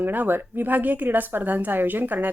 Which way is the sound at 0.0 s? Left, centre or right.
Right.